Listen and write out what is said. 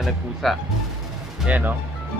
Nagkusa. Ayan, no?